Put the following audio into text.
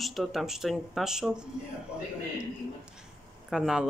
Что там, что-нибудь нашел? Канал.